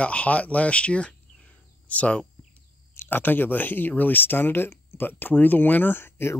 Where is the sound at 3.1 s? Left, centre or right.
Left.